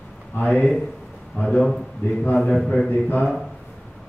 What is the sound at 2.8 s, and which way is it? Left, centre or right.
Speech, left.